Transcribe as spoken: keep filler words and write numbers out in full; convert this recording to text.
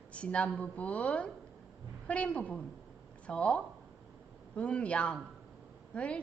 진한 부분, 흐린 부분, 그래서 음, 양을.